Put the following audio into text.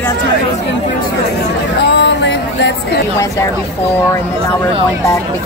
That's my husband, Bruce Spagnoli. Oh, that's cool. We went there before, and then now we're going back.